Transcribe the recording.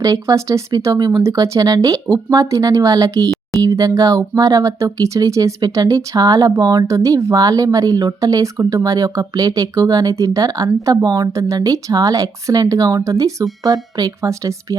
Breakfast రెసిపీతో మీ ముందుకు వచ్చానండి. ఉప్మా తినని వాళ్ళకి ఈ విధంగా ఉప్మా రవ్వతో కిచడీ చేసి పెట్టండి, చాలా బాగుంటుంది. వాళ్ళే మరి లొట్టలేసుకుంటూ మరి ఒక ప్లేట్ ఎక్కువగానే తింటారు, అంత బాగుంటుందండి. చాలా ఎక్సలెంట్గా ఉంటుంది. Super breakfast recipe.